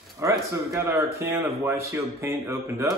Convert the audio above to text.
All right, so we've got our can of WiShield paint opened up.